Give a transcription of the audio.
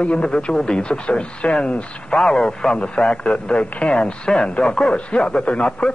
Individual deeds of sin. Their sins follow from the fact that they can sin, don't Of course, yeah, that they're not perfect.